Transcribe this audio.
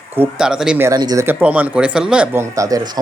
খুব তাড়াতাড়ি মেয়েরা নিজেদেরকে প্রমাণ করে ফেললো এবং তাদের।